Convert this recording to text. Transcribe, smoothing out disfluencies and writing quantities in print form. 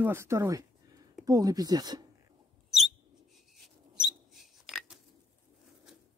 22-й. Полный пиздец.